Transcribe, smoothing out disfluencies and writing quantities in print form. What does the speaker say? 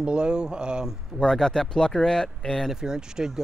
Below where I got that Plucker at, and if you're interested, go